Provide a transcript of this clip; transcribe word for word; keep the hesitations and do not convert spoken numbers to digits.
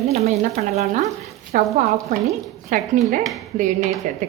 வந்து நம்ம என்ன பண்ணலாம்னா, ஸ்டவ்வை ஆஃப் பண்ணி சட்னியில் இந்த எண்ணெயை சேர்த்து.